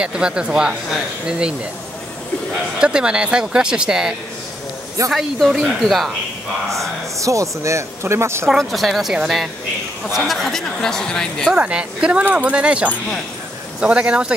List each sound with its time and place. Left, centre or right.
0.0 s speech: centre
2.8 s speech: centre
5.1 s speech: centre
7.2 s speech: right
8.5 s speech: centre
10.1 s speech: centre
11.5 s speech: centre